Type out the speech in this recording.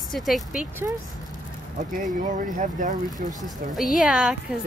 To take pictures? Okay, you already have there with your sister. Yeah, because